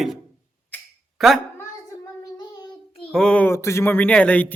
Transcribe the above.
का? माझी मम्मी नाही येते. हो, तुझी मम्मी न्यायला येते.